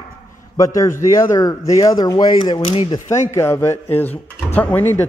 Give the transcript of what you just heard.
But there's the other way that we need to think of it is we need to